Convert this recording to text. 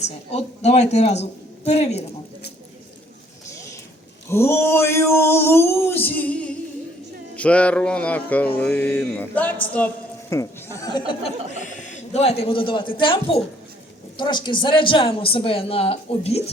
От давайте разом перевіримо. Ой, у лузі. Червона калина. Так, стоп. Давайте я буду давати темпу. Трошки заряджаємо себе на обід.